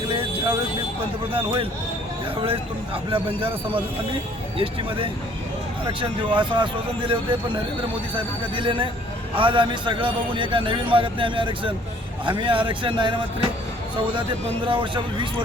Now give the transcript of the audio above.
ज्यावेळेस मी पंतप्रधान होईल त्यावेळेस आपल्या बंजारा समाजाला आम्ही STमध्ये आरक्षण देऊ असं आश्वासन दिले होते, पण नरेंद्र मोदी साहेबांनी का दिले नाही. आज आम्ही सगळं बघून हे काय नवीन मागत नाही आम्ही आरक्षण. आम्ही आरक्षण नाही ना मात्र 14 ते 15 वर्ष, 20 वर्ष.